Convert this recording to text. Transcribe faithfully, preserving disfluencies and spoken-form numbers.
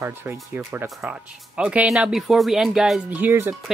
Parts right here for the crotch. Okay, now before we end, guys, here's a quick